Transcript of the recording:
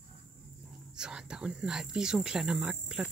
So, und da unten halt wie so ein kleiner Marktplatz.